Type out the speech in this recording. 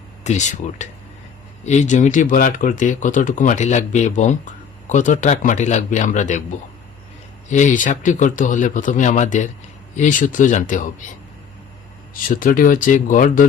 30 foot. এই জমিটি ভরাট করতে কতটুকু মাটি লাগবে এবং কত ট্রাক মাটি লাগবে আমরা দেখব। এই হিসাবটি করতে হলে প্রথমে আমাদের এই সূত্র জানতে হবে। সূত্রটি হচ্ছে গড়।